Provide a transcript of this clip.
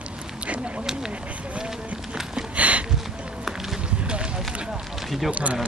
비디오 카메라.